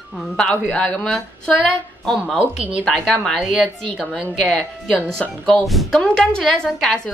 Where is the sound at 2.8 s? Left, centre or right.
Centre.